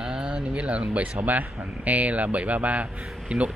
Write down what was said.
Niêm yết là 763, bản E là 733. Thì nội.